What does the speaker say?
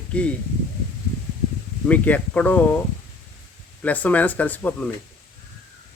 మీకు ఎక్కడో plus minus కలిసిపోతుంది మీకు.